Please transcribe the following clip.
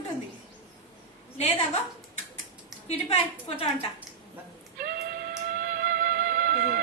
ఉంటుంది. లేదాగో కిటిపాయ్ ఫోటో అంట.